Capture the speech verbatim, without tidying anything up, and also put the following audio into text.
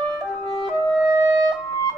(no speech)